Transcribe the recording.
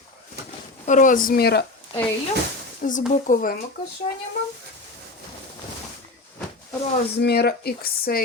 Розмір L з боковими кишенями. Розмір XL.